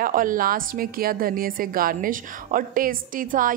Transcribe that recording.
और लास्ट में किया धनिया से गार्निश और टेस्टी था।